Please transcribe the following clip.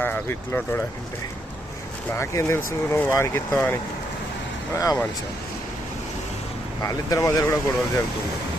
వీటిలో అంటే నాకేం తెలుసు నువ్వు వానికి ఇస్తావని ఆ మనిషి. వాళ్ళిద్దరి మధ్యలో కూడా గొడవలు జరుగుతుంది.